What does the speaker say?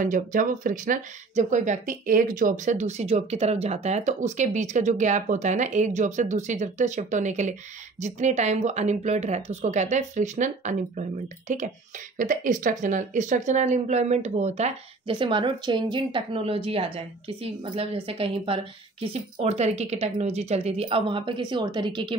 जब फ्रिक्शनल, जब कोई व्यक्ति एक जॉब से दूसरी जॉब की तरफ जाता है तो उसके बीच का जो गैप होता है ना, एक जॉब से दूसरी जॉब तक शिफ्ट होने के लिए जितने टाइम वो अनएम्प्लॉयड रहता है उसको कहते हैं फ्रिक्शनल अनएम्प्लॉयमेंट। ठीक है, कहते हैं structural. Structural unemployment वो होता है जैसे मानो change in technology आ जाए किसी, मतलब जैसे कहीं पर किसी और तरीके की टेक्नोलॉजी चलती थी, अब वहाँ पर किसी और तरीके की।